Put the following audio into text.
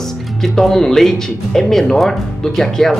Que tomam leite é menor do que aquela.